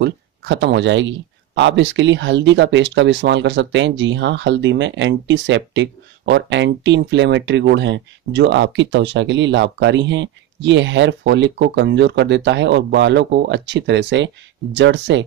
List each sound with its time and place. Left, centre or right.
0.0 s speech: right